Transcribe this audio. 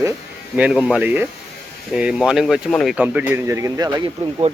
Main గుమ్మాలు ఇవి. ఈ మార్నింగ్ వచ్చి మనం కంప్లీట్ చేయడం జరిగింది. అలాగే ఇప్పుడు ఇంకోటి.